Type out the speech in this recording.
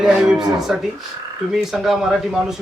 आहे वेबसिरीजसाठी. तुम्ही सांगा मराठी माणूस.